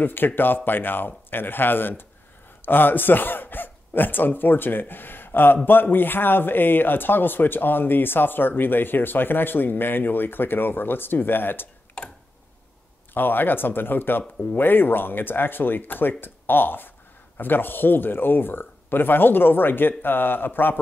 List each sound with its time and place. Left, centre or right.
0.0 s speech: left
13.1 s speech: left